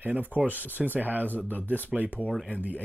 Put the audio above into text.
And of course, since it has the display port and the